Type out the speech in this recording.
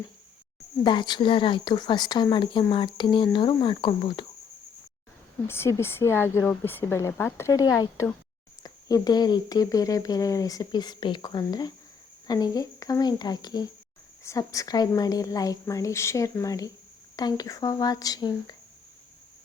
Bachelor ಆಯಿತು, first time ಅಡುಗೆ ಮಾಡ್ತೀನಿ ಅನ್ನೋರು ಮಾಡ್ಕೊಬೋದು. ಬಿಸಿ ಬಿಸಿ ಆಗಿರೋ ಬಿಸಿಬೇಳೆಬಾತ್ ರೆಡಿ ಆಯಿತು. ಇದೇ ರೀತಿ ಬೇರೆ ಬೇರೆ ರೆಸಿಪೀಸ್ ಬೇಕು ಅಂದರೆ ನನಗೆ ಕಮೆಂಟ್ ಹಾಕಿ. ಸಬ್ಸ್ಕ್ರೈಬ್ ಮಾಡಿ, ಲೈಕ್ ಮಾಡಿ, ಶೇರ್ ಮಾಡಿ. Thank you for watching.